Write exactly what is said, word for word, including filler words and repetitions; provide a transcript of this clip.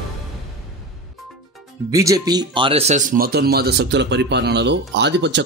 BJP, RSS మతోన్మాద శక్తుల పరిపాలనలో ఆధిపత్య.